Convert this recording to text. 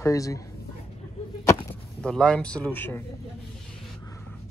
Crazy. The lime solution.